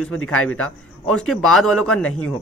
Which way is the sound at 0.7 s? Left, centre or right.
Centre.